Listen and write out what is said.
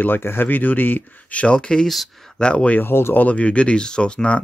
Like a heavy duty shell case. That way it holds all of your goodies so it's not